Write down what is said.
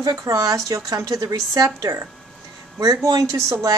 Across, you'll come to the receptor. We're going to select